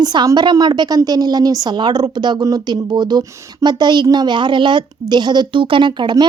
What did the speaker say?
ಸಾಂಬಾರ ಮಾಡ್ಬೇಕಂತೇನಿಲ್ಲ, ನೀವು ಸಲಾಡ್ ರೂಪದಾಗೂ ತಿನ್ಬೋದು. ಮತ್ತು ಈಗ ನಾವು ಯಾರೆಲ್ಲ ದೇಹದ ತೂಕನ ಕಡಿಮೆ.